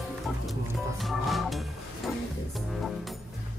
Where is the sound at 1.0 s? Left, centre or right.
Centre.